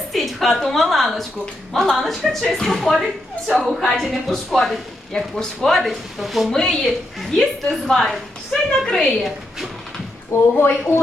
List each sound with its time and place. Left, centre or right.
0.1 s a woman's voice: centre
3.8 s speech: centre
6.5 s a woman's voice: centre
10.3 s speech: left